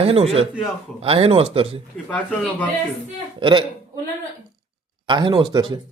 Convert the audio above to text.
હેનું છે? આ હેનું અસ્તર છે? એ પાછળનો ભાગ છે. અરે, આ હેનું અસ્તર છે?